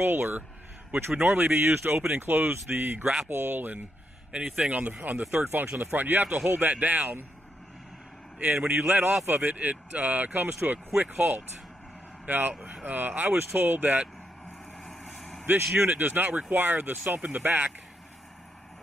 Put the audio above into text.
Roller, which would normally be used to open and close the grapple and anything on the third function on the front. You have to hold that down, and when you let off of it, it comes to a quick halt. Now, I was told that this unit does not require the sump in the back.